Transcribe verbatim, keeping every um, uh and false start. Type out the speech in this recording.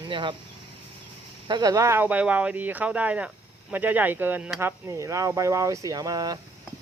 เนี่ยครับ ถ้าเกิดว่าเอาใบวาล์วไอดีเข้าได้เนี่ยมันจะใหญ่เกินนะครับ นี่เราเอาใบวาล์วเสียมา